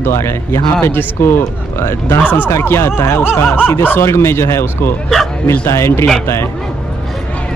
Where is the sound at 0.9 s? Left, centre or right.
Left.